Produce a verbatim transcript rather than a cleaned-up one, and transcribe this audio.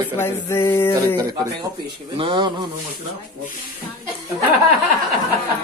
Mas ele... Peraí, peraí, peraí. Vai pegar o peixe, viu? Não, não, não, vou tirar uma foto.